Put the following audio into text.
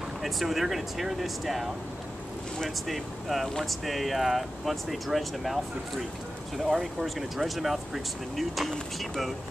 And so they're going to tear this down once they dredge the mouth of the creek. So the Army Corps is going to dredge the mouth of the creek so the new DEP boat